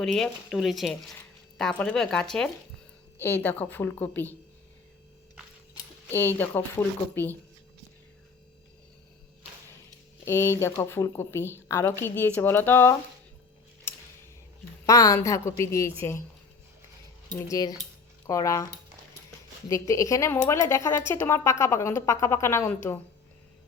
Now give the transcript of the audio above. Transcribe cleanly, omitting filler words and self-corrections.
করিয়ে তুলেছে। তারপরে গাছের এই দেখো ফুলকপি, এই দেখো ফুলকপি, এই দেখো ফুলকপি। আরও কি দিয়েছে বলো তো? বাঁধাকপি দিয়েছে নিজের করা। দেখতে এখানে মোবাইলে দেখা যাচ্ছে তোমার পাকা পাকা, কিন্তু পাকা পাকা না কিন্তু।